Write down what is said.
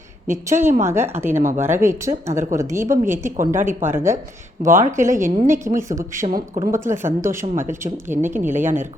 நிச்சயமாக அதை நம்ம வரவேற்று அதற்கு ஒரு தீபம் ஏற்றி கொண்டாடி பாருங்கள். வாழ்க்கையில் என்றைக்குமே சுபிக்ஷமும் குடும்பத்தில் சந்தோஷம் மகிழ்ச்சியும் என்றைக்கு நிலையான இருக்கும்.